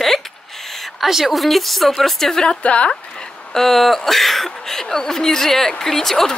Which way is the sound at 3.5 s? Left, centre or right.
Centre.